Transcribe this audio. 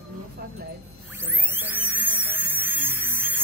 No fog light. The light that is in the.